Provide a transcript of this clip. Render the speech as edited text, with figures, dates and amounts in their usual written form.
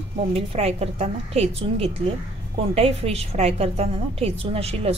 Bombil fry करताना ठेचून घेतली. कोणताही फिश फ्राय करताना ना ठेचून अशी.